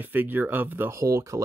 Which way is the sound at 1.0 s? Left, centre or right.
Right.